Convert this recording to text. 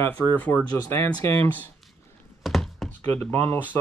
Got 3 or 4 Just Dance games. It's good to bundle stuff.